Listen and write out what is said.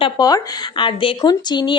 পর আর দেখুন চিনি।